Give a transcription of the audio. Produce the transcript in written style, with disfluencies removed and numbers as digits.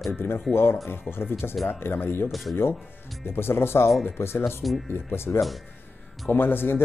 El primer jugador en escoger ficha será el amarillo, que soy yo, después el rosado, después el azul y después el verde. ¿Cómo es la siguiente